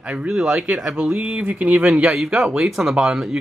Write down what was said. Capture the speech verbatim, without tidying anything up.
I really like it. I believe you can even, yeah, you've got weights on the bottom that you